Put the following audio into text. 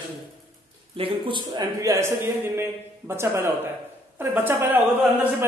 लेकिन कुछ एम्फीबिया ऐसे भी हैं जिनमें बच्चा पैदा होता है। अरे बच्चा पैदा होगा तो अंदर से।